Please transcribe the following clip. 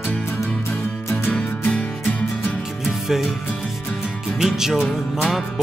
Give me faith, give me joy, my boy.